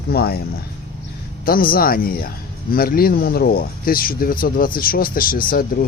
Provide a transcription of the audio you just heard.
Маємо. Танзанія. Мерлін Монро, 1926-62.